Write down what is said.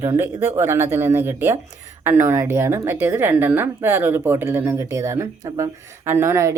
ഇത് ഒരെണ്ണത്തിൽ നിന്ന് കിട്ടിയ അൺനോൺ ഐഡിയാണ്. മറ്റേത് രണ്ടെണ്ണം വേറൊരു പോട്ടിൽ നിന്നും കിട്ടിയതാണ്. അപ്പം അൺനോൺ ID.